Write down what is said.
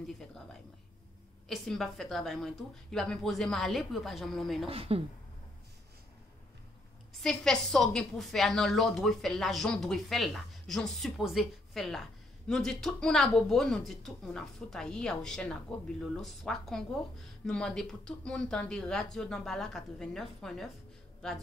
M te fè travay mwen. E si m pa fè travay mwen tou, li pa enpoze m ale pou yo pa janm lonmen non m. Se fè sa w gen pou fè a nan lè w dwe fè l la, jan w dwe fè l la, jan w sipoze fè l la. Nou di tout moun abobo, nou di tout moun afoutayi, awochènago, bilolo, swa kongo. Nou mande pou tout moun tande Radyo Danbala 89.9, Radio.